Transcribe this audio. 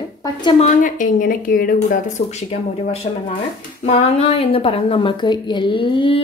പച്ചമാങ്ങ എങ്ങനെ കേടുകൂടാതെ സൂക്ഷിക്കാം ഒരു വർഷം എന്നാണ്. മാങ്ങ എന്ന് പറയുന്നത് നമുക്ക് എല്ലാ